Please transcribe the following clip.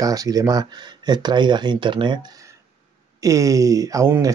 APKs y demás extraídas de internet, y aún.